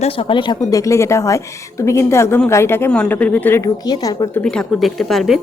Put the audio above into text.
সকালে ঠাকুর দেখলে যেটা হয়, তুমি কিন্তু একদম গাড়িটাকে মণ্ডপের ভিতরে ঢুকিয়ে তারপর তুমি ঠাকুর দেখতে পারবে।